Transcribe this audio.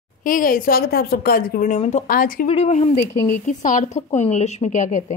Hey guys, स्वागत है आप सबका आज की वीडियो में। तो आज की वीडियो में हम देखेंगे कि सार्थक को इंग्लिश में क्या कहते हैं।